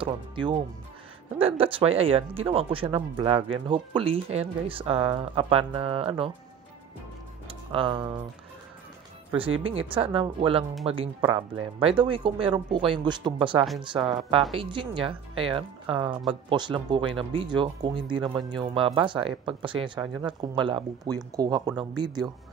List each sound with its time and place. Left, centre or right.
0.0 s speech: centre
7.4 s speech: centre
9.6 s speech: centre